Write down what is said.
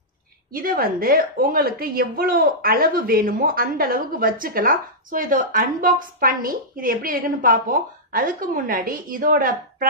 இதை வந்து உங்களுக்கு எவ்வளோ அளவு வேணுமோ அந்த அளவுக்கு வச்சுக்கலாம். ஸோ இதை அன்பாக்ஸ் பண்ணி இது எப்படி இருக்குன்னு பார்ப்போம். அதுக்கு முன்னாடி இதோட